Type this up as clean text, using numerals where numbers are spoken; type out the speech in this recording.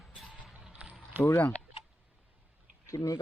รู้เรื่อง คลิปนี้